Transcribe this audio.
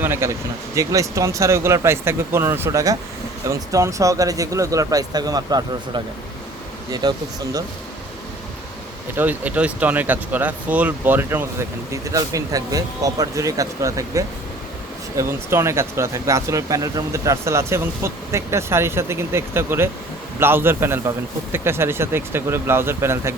পরিমাণে কালেকশন আছে। যেগুলো স্টোন ছাড়া ওইগুলোর প্রাইস থাকবে 1500 টাকা এবং স্টোন সহকারে যেগুলো, ওইগুলোর প্রাইস থাকবে মাত্র 1800 টাকা। এটাও খুব সুন্দর, এটাও স্টোনের কাজ করা। ফুল বডিটার মধ্যে দেখেন ডিজিটাল প্রিন্ট থাকবে, কপার জরিয়ে কাজ করা থাকবে এবং স্টোনের কাজ করা থাকবে। আঁচলের প্যানেলটার মধ্যে টার্সেল আছে এবং প্রত্যেকটা শাড়ির সাথে কিন্তু এক্সট্রা করে ব্লাউজের প্যানেল পাবেন। প্রত্যেকটা শাড়ির সাথে এক্সট্রা করে ব্লাউজের প্যানেল থাকবে।